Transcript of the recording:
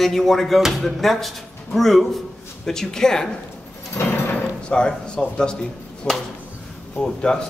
Then you want to go to the next groove that you can. Sorry, it's all dusty. Floor's full of dust.